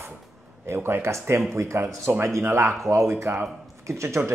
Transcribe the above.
Ukaweka stamp ikasoma jina lako au kitu chochote.